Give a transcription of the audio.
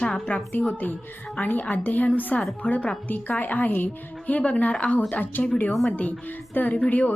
प्राप्ती होते आणि अध्यायानुसार फळप्राप्ती काय आहे हे बघणार आहोत आजच्या व्हिडिओमध्ये. तर व्हिडिओ.